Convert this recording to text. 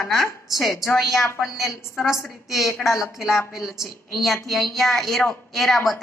છે. જો અહીંયા આપણને સરસ રીતે એકડા લખેલા આપેલ છે. અહીંયાથી અહીંયા એરા.